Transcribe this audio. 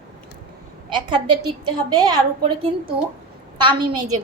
এক হাত দিয়ে টিপতে হবে। আর উপরে কিন্তু তামিম এই যে।